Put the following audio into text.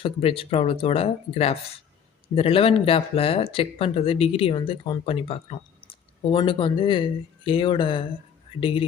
Bridge ப்ராப்ளத்தோட graph. இந்த relevant கிராஃபில் check பண்ணுறது டிகிரியை வந்து கவுண்ட் பண்ணி பார்க்குறோம். ஒவ்வொன்றுக்கும் வந்து ஏயோட டிகிரி.